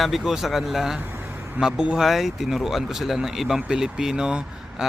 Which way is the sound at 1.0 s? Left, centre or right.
Right.